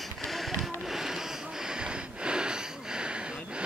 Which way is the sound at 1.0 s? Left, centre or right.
Centre.